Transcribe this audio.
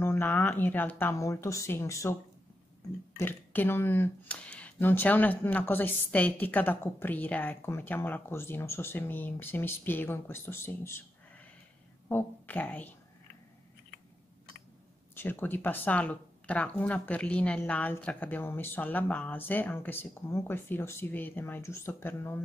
Non ha in realtà molto senso, perché non c'è una cosa estetica da coprire, ecco, mettiamola così, non so se mi spiego in questo senso. Ok, cerco di passarlo tra una perlina e l'altra che abbiamo messo alla base, anche se comunque il filo si vede, ma è giusto per non